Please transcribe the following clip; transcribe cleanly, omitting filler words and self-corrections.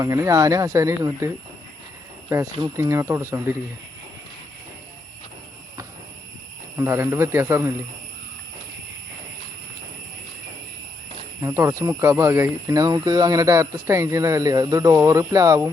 അങ്ങനെ ഞാൻ ആശാനെ ഇരുന്നിട്ട് പേസ്റ്റിൽ മുക്കി ഇങ്ങനെ തുടച്ചുകൊണ്ടിരിക്കുക. എന്താ രണ്ട് വ്യത്യാസം അറിഞ്ഞില്ലേ? അങ്ങനെ തുടച്ച് മുക്കാ ഭാഗമായി. പിന്നെ നമുക്ക് അങ്ങനെ ഡയറക്റ്റ് സ്റ്റൈൻ ചെയ്യേണ്ട കാര്യമില്ല. ഇത് ഡോറ് പ്ലാവും.